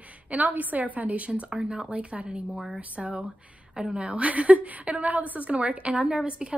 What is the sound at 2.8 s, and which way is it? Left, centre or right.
A woman's voice, right.